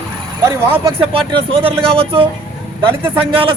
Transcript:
మరి వామపక్ష పార్టీల సోదరులు కావచ్చు, దళిత సంఘాల.